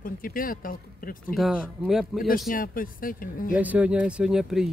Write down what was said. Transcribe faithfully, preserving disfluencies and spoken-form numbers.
Он тебя оттолкнул при встрече. Да, я, я, Это ж не описатель. Я сьогодні, я сьогодні приїду.